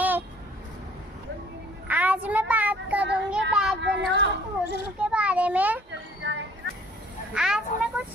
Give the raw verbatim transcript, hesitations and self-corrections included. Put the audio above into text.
आज मैं बात करूंगी बैगनों के पौधों के बारे में। आज मैं कुछ।